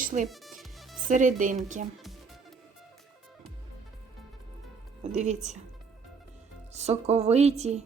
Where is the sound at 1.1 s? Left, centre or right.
Right.